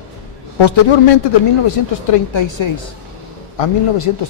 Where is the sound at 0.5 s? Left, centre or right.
Left.